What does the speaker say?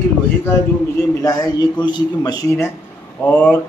लोहे का जो मुझे मिला है ये कोई चीज़ की मशीन है और।